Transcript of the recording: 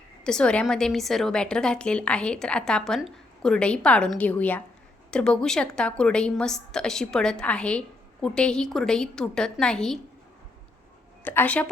तर सोऱ्यामध्ये मी सर्व बॅटर घातलेलं आहे. तर आता आपण कुरडई पाडून घेऊया. तर बघू शकता कुरडई मस्त अशी पडत आहे, कुठेही कुरडई तुटत नाही. तर अशा.